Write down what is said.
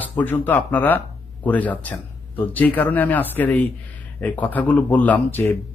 পর্যন্ত আপনারা করে যাচ্ছেন। তো যেই কারণে আমি আজকের এই কথাগুলো বললাম যে।